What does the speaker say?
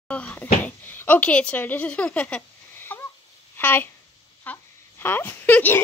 Oh, okay, it started. Hi. Huh? Hi.